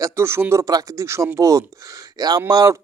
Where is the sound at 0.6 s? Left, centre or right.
Right.